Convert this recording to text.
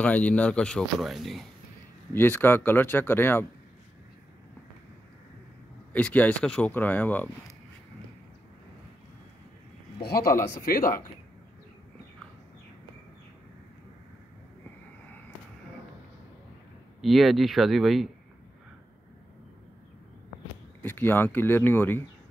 हाँ जी, नर का शो करवाएं जी। ये इसका कलर चेक करें आप, इसकी आइज़ का शो करवाएं अब आप। बहुत आला सफ़ेद आँख है। ये है जी शाजी भाई, इसकी आंख क्लियर नहीं हो रही।